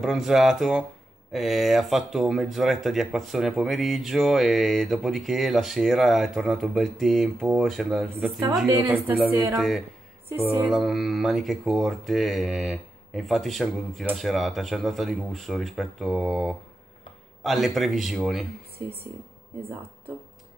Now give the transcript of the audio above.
Abbronzato, ha fatto mezz'oretta di acquazzone pomeriggio e dopodiché la sera è tornato il bel tempo, si è andati in Si stava giro bene stasera. tranquillamente con Sì, sì. le maniche corte e infatti ci siamo goduti la serata, ci è andata di lusso rispetto alle previsioni. Sì, esatto.